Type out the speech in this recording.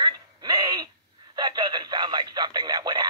Me? That doesn't sound like something that would happen.